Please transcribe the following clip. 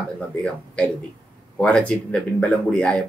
എന്ന് അദ്ദേഹം കരുതി. കോരച്ചീട്ടിന്റെ പിൻബലം കൂടിയായപ്പോൾ.